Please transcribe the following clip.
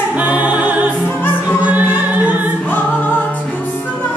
Sarkot svētkus.